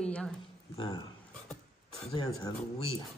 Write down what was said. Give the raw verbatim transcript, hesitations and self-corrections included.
一样。嗯，它这样才入味呀。